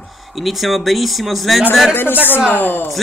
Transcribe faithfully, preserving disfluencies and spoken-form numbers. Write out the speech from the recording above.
Iniziamo benissimo, Slender. Benissimo.